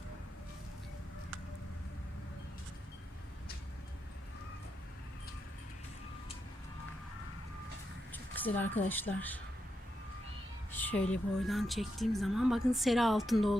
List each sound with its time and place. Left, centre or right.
8.1 s speech: centre
10.7 s a woman's voice: centre